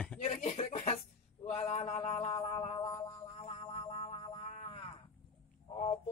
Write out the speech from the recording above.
Nyerek-nyerek, Mas. Walah. Apa?